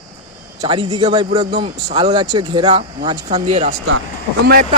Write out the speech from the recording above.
চারিদিকে ভাই পুরো একদম শাল গাছে ঘেরা, মাঝখান দিয়ে রাস্তা। তোমরা একটা।